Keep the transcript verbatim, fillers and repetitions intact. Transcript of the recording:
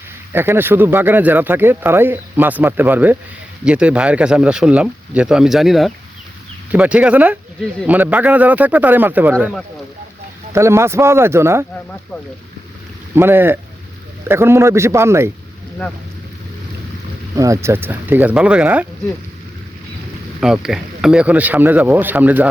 এখানে শুধু বাগানে যারা থাকে তারাই মাছ মারতে পারবে। যেহেতু এই ভাইয়ের কাছে আমরা শুনলাম, যেহেতু আমি জানি না কি ভাই, ঠিক আছে না? মানে বাগানে যারা থাকবে তারাই মারতে পারবে। তাহলে মাছ পাওয়া যায় তো না? মানে এখন মনে হয় বেশি পান নাই। না। আচ্ছা আচ্ছা, ঠিক আছে, ভালো থাকেন। হ্যাঁ, ওকে। আমি এখন সামনে যাব, সামনে যা।